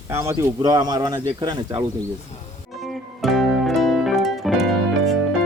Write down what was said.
આમાંથી ઉભરા મારવાના જે ખરા ને ચાલુ થઈ જશે.